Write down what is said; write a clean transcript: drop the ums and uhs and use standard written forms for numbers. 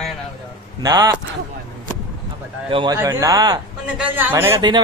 ना। यो मोछड़ ना। मैंने कहा।